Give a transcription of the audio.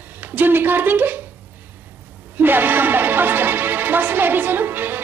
जो निकाल देंगे। मैं अभी कमला के पास जाऊं। मौसी मैं भी चलूं?